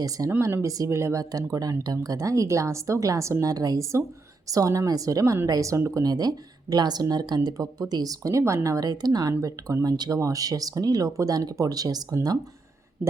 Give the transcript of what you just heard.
చేశాను. మనం బిసిబిళ్ళబాత్ అని కూడా అంటాం కదా. ఈ గ్లాస్తో గ్లాసున్నర రైసు, సోనా మైసూరే మనం రైస్ వండుకునేదే. గ్లాసున్నర కందిపప్పు తీసుకుని 1 అవర్ అయితే నానబెట్టుకోండి. మంచిగా వాష్ చేసుకుని లోపు దానికి పొడి చేసుకుందాం.